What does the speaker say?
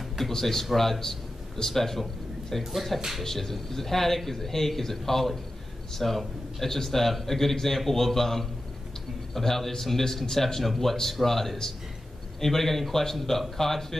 People say scrod's the special. Say, what type of fish is it? Is it haddock? Is it hake? Is it pollock? So that's just a good example of how there's some misconception of what scrod is. Anybody got any questions about codfish?